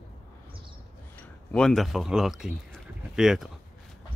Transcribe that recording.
Wonderful looking vehicle.